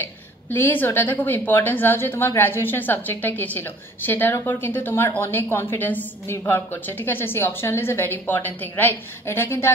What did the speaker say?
Please ওটাতে খুব importance দাও যে তোমার গ্র্যাজুয়েশন সাবজেক্টটা কি ছিল, সেটার উপর কিন্তু তোমার অনেক কনফিডেন্স নির্ভর করছে, ঠিক আছে? সেই optional is a very important thing, right? এটা কিন্তু।